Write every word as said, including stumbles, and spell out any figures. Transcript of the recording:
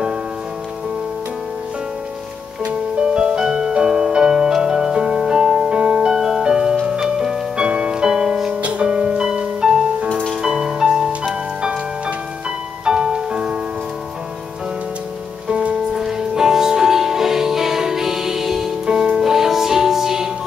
在无数的黑夜里，我用星星。